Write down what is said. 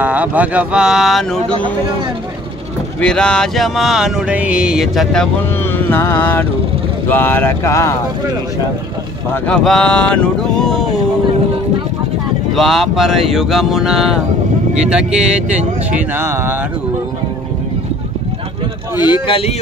భగవానుడు విరాజమానుడై ఎచట ఉన్నాడు ద్వారకాధీశ భగవానుడు ద్వాపర యుగమున ఇటకే తెంచినాడు. ఈ కలి.